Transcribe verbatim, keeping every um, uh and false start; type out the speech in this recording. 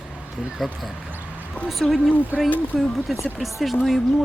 Только так. Ну, сьогодні українкою бути — це престижно і.